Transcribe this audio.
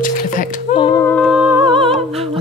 Effect. On